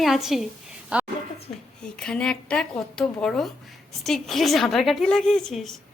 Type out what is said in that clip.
আছি। এইখানে একটা কত বড় স্টিক সাঁতার কাঠি লাগিয়েছিস।